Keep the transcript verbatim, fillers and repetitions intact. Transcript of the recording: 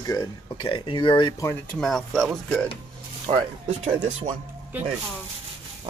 Good. Okay, and you already pointed to mouth. That was good. All right, let's try this one. Wait. Good call.